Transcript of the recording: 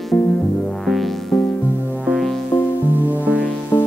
(no speech)